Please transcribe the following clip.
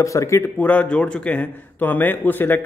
जब सर्किट पूरा जोड़ चुके हैं तो हमें उस